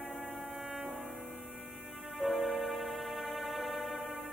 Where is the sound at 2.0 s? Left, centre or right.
Centre.